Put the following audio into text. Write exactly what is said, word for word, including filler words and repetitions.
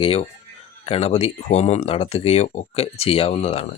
ഗണപതി ഹോമം നടത്തുകയോ ഒക്കെ ചെയ്യാവുന്നതാണ്.